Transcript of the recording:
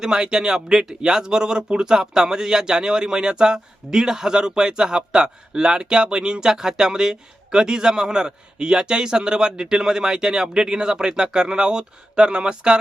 माहिती आणि अपडेट. याचबरोबर पुढचा हप्ता म्हणजे या जानेवारी महिन्याचा 1500 रुपयाचा हप्ता लाडक्या बहिणींच्या खात्यामध्ये कधी जमा होणार याच्याही संदर्भात डिटेलमध्ये माहिती आणि अपडेट घेण्याचा प्रयत्न करणार आहोत. तर नमस्कार.